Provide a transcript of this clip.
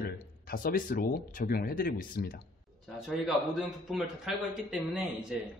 다 서비스로 적용을 해드리고 있습니다. 자, 저희가 모든 부품을 다 탈거했기 때문에 이제